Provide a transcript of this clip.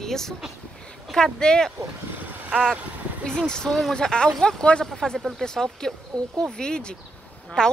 Isso. Cadê os insumos, alguma coisa para fazer pelo pessoal, porque o Covid tá.